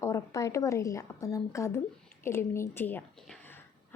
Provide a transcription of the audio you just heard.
ഉറപ്പായിട്ട് പറയില്ല. അപ്പം നമുക്കതും എലിമിനേറ്റ് ചെയ്യാം.